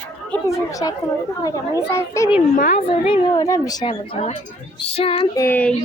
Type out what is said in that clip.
Hepinize bir şey hakkında bakın. Bugün sadece bir mağazadayım ve oradan bir şeyler bakacağım. Şu an.